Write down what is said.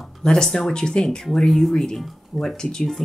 Let us know what you think. What are you reading? What did you think?